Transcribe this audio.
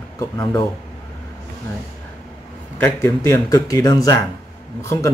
cộng 5 đô. Đấy. Cách kiếm tiền cực kỳ đơn giản, không cần.